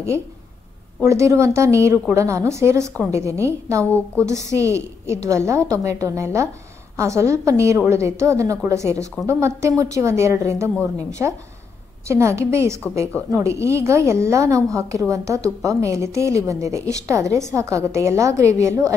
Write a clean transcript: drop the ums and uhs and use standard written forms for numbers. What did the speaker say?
ಉಳಿದಿರುವಂಥ ನೀರು ಕೂಡ ನಾನು ಸೇರಿಸ್ಕೊಂಡಿದ್ದೀನಿ. ನಾವು ಕುದಿಸಿ ಇದ್ವಲ್ಲ ಟೊಮೆಟೊನೆಲ್ಲ, ಆ ಸ್ವಲ್ಪ ನೀರು ಉಳಿದಿತ್ತು, ಅದನ್ನು ಕೂಡ ಸೇರಿಸ್ಕೊಂಡು ಮತ್ತೆ ಮುಚ್ಚಿ ಒಂದು 2ರಿಂದ 3 ನಿಮಿಷ ಚೆನ್ನಾಗಿ ಬೇಯಿಸ್ಕೋಬೇಕು. ನೋಡಿ, ಈಗ ಎಲ್ಲ ನಾವು ಹಾಕಿರುವಂಥ ತುಪ್ಪ ಮೇಲೆ ತೇಲಿ ಬಂದಿದೆ. ಇಷ್ಟಾದರೆ ಸಾಕಾಗುತ್ತೆ. ಎಲ್ಲ ಗ್ರೇವಿಯಲ್ಲೂ.